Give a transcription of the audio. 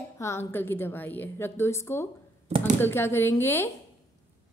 हाँ, अंकल की दवाई है, रख दो इसको। अंकल क्या करेंगे?